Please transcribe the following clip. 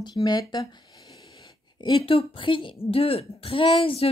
cm est au prix de 13